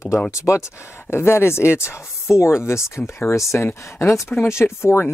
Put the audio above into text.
Don't. But that is it for this comparison, and that's pretty much it for